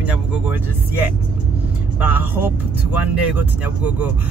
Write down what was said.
Nyabugogo just yet, but I hope to one day go to Nyabugogo.